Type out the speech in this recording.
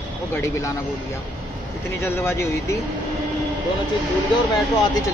और घड़ी भी लाना भूल गया। इतनी जल्दबाजी हुई थी, दोनों चीज़ भूल गए और मेट्रो आती चली।